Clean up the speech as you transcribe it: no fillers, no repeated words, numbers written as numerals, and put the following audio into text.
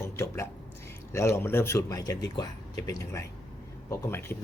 งจบแล้ว แล้วเรามาเริ่มสูตรใหม่กันดีกว่าจะเป็นอย่างไร พบกันใหม่คลิป